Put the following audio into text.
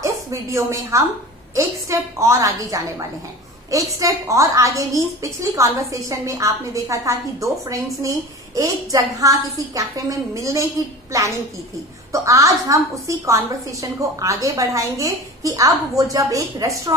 इस वीडियो में हम एक स्टेप और आगे जाने वाले हैं। एक स्टेप और आगे मीन्स पिछली कॉन्वर्सेशन में आपने देखा था कि दो फ्रेंड्स ने एक जगह किसी कैफे में मिलने की प्लानिंग की थी, तो आज हम उसी कॉन्वर्सेशन को आगे बढ़ाएंगे कि अब वो जब एक रेस्टोरेंट।